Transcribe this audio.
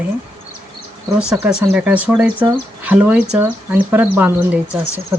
रोज सकाळ संध्याकाळ सोडायचं, हलवायचं आणि परत बांधून द्यायचं असे.